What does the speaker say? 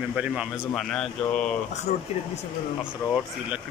मिंबर इमाम ज़माना है जो अखरोट की लकड़ी से बना। अखरोट की लकड़ी।